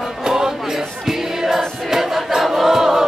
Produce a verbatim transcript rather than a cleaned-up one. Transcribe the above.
Отблески рассвета того.